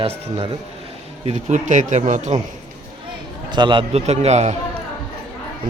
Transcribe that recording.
చేస్తున్నారు. ఇది పూర్తి అయితే మాత్రం చాలా అద్భుతంగా.